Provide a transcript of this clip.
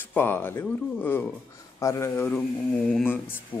പാല് ഒരു 3 സ്പൂൺ.